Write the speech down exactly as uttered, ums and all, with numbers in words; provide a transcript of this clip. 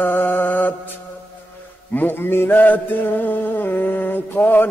مُؤْمِنَاتٍ قَانِتَاتٍ.